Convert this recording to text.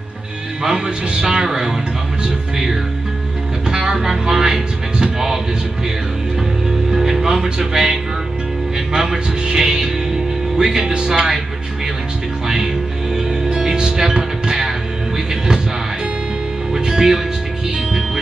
Moments of sorrow and moments of fear, the power of our minds makes them all disappear. In moments of anger, in moments of shame, we can decide which feelings to claim. Each step on the path, we can decide which feelings to keep and which